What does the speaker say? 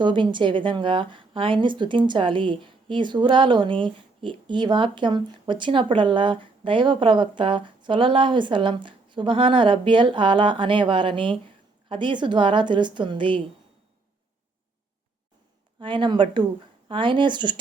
శోభించే విధంగా ఆయన్ని స్తుతించాలి. ఈ సూరాలోని ఈ వాక్యం వచ్చినప్పుడల్లా దైవ ప్రవక్త సల్లల్లాహు అలైహి వసల్లం సుబ్హాన రబ్బియల్ ఆలా అనేవారని హదీసు ద్వారా తెలుస్తుంది. ఆయనంబట్టు ఆయనే సృష్టి.